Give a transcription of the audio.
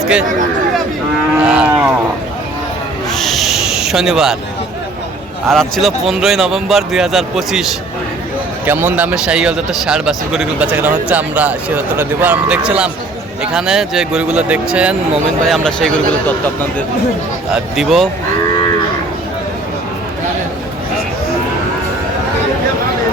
আজকে শনিবার, আর আজ ছিল 15ই নভেম্বর 2025। কেমন দামে শাহিওয়াল জাতের ষাঁড় বাছুর গরুগুলো বেচা কেনা হচ্ছে আমরা সে তথ্যটা দেবো। আর আমরা দেখছিলাম এখানে যে গরুগুলো দেখছেন মমিন ভাই, আমরা সেই গরুগুলোর তথ্য আপনাদের দিব।